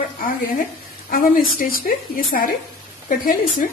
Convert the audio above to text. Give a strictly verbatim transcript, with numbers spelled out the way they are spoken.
आ गया है। अब हम इस स्टेज पे ये सारे कटहल इसमें।